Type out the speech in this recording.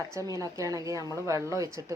പച്ച മീനൊക്കെ ആണെങ്കിൽ നമ്മൾ വെള്ളം ഒഴിച്ചിട്ട്.